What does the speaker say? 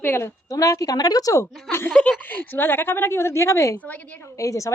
পেয়ে গেল। তোমরা কি কান্নাকাটি করছো? সুরাজ একা খাবে নাকি ওদের দিয়ে খাবে? সবাইকে দিয়ে খাবো। এই যে সবাই।